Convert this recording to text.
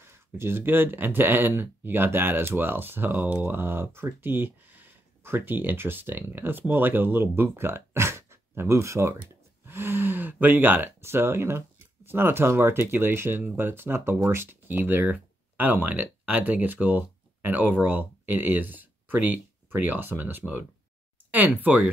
which is good. And then you got that as well. So pretty, pretty interesting. That's more like a little boot cut that moves forward. But you got it. So, you know, it's not a ton of articulation, but it's not the worst either. I don't mind it. I think it's cool. And overall, it is pretty, pretty awesome in this mode. And for your